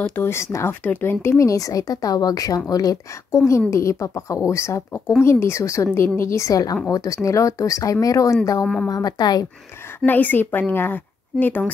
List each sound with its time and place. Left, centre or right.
0.1 s speech: left
1.4 s a woman's voice: left
3.3 s a woman's voice: left
8.8 s speech: left
9.9 s speech: left